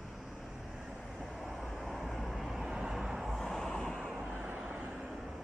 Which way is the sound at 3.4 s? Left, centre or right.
Centre.